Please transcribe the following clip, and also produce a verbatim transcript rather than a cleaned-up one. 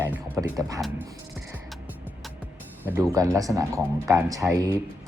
ของผลิตภัณฑ์ มาดูกันลักษณะของการใช้